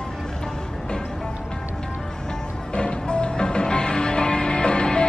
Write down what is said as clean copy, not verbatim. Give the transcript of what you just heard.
(no speech)